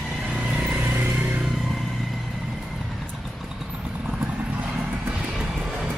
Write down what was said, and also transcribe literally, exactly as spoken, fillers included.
(no speech)